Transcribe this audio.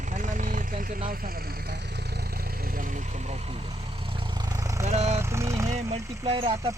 त्यांना मी त्यांचं नाव सांगा, तुमचं काय? गजानन उत्तमराव कुंडे. तर तुम्ही हे मल्टीप्लायर आता.